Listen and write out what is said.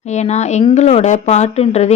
ஏன்னா எங்களோட பாட்டுன்றது.